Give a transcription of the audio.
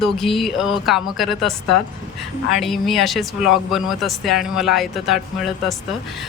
दोघी कामं करत असतात आणि मी असेच व्लॉग बनवत असते आणि मला आयतं ताट मिळत असतं.